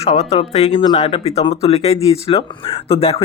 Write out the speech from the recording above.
সবার তরফ থেকে কিন্তু না এটা পীতাম্বর তুলিকাই দিয়েছিল। তো দেখো।